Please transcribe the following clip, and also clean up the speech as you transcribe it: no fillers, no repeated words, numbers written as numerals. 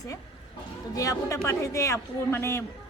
তো যে আপুটা পাঠাইতে আপু মানে।